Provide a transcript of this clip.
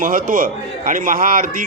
महत्त्व आणि महाआरती.